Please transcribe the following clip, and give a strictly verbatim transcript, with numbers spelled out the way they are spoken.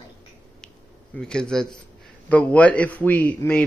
Because that's... But what if we made